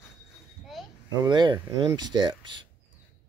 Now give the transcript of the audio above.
Over there, in them steps.